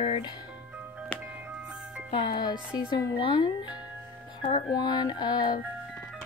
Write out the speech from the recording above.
Season 1, part 1 of.